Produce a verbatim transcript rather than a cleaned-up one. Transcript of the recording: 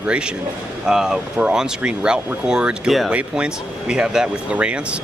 Uh, for on-screen route records, go Yeah. to waypoints. We have that with Lowrance.